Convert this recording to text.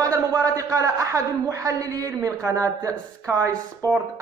بعد المباراة قال أحد المحللين من قناة سكاي سبورت.